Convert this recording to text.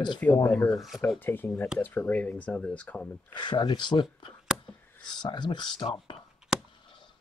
I feel better about taking that Desperate Ravings now that it's common. Tragic Slip. Seismic Stomp.